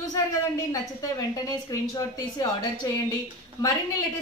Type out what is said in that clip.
చూసారు కదండి, నచ్చితే వెంటనే స్క్రీన్ షాట్ తీసి ఆర్డర్ చేయండి. మరిన్ని లేటెస్ట్.